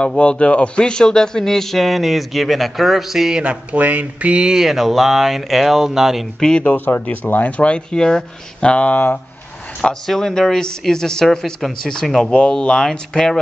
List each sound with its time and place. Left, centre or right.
0.0 s speech: centre
6.4 s speech: centre
9.8 s speech: centre